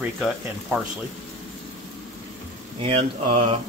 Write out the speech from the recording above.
Paprika and parsley. And